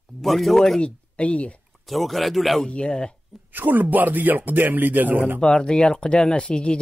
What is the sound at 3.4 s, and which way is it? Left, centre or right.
A man's voice, right.